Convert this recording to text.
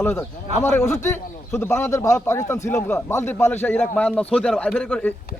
ভালো হয়ে যাবে। আমার এই ওষুধটি শুধু বাংলাদেশ, ভারত, পাকিস্তান, শ্রীলঙ্কা, মালদ্বীপ, Malaysia, Iraq, Myanmar, Saudi Arab, Ivory.